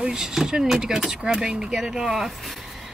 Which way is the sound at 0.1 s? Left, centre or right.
Centre.